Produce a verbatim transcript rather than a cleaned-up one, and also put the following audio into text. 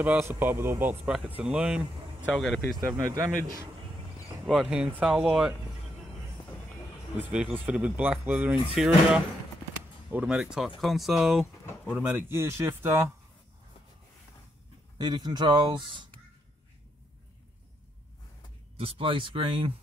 Bar supplied with all bolts, brackets and loom. Tailgate appears to have no damage. Right hand tail light. This vehicle is fitted with black leather interior, automatic type console, automatic gear shifter, heater controls, display screen.